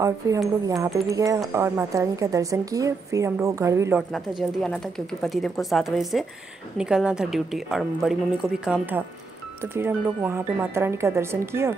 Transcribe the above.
और फिर हम लोग यहाँ पे भी गए और माता रानी का दर्शन किए। फिर हम लोग घर भी लौटना था, जल्दी आना था क्योंकि पतिदेव को 7 बजे से निकलना था ड्यूटी और बड़ी मम्मी को भी काम था। तो फिर हम लोग वहाँ पे माता रानी का दर्शन किए। और